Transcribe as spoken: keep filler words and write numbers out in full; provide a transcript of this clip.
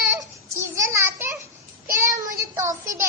चीजें लाते हैं, फिर मुझे टॉफी दे।